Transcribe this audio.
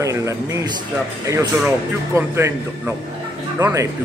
Mista, e io sono più contento, no, non è più.